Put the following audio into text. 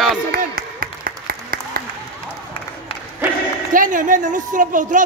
يلا. تاني يا منى، نص ربع واضرب.